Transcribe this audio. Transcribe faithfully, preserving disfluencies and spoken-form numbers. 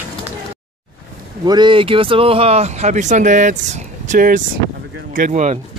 Woody, give us aloha. Happy Sundance. Cheers. Have a good one. Good one.